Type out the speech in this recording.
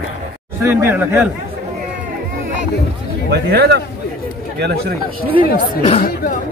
شري نبيع لك، يلا. بغيتي هذا؟ يلا شري. شنو دايرين؟